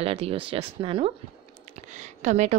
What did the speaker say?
కలర్ది యూస్ చేస్తున్నాను. టొమాటో.